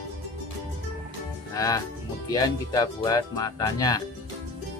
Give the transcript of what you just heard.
Nah, kemudian kita buat matanya.